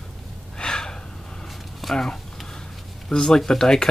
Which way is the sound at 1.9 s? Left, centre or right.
Centre.